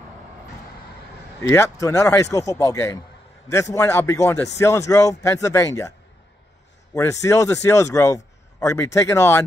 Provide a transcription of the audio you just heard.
Yep, to another high school football game. This one, I'll be going to Selinsgrove, Pennsylvania, where the Seals of Selinsgrove are going to be taking on